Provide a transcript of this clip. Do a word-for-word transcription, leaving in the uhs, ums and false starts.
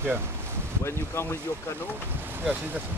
Yeah. When you come with your canoe, Yeah, see, that's.